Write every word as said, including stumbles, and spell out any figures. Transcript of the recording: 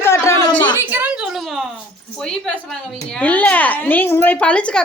காட்டுறானாமா. சிரிக்கிறேன்னு சொல்லுமா, பொய் பேசுறாங்க அவங்க. இல்ல, நீங்க உங்களை பழிச்சு.